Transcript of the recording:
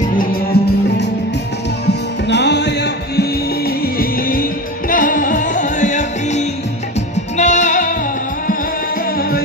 ना यकीन, ना यकीन, ना।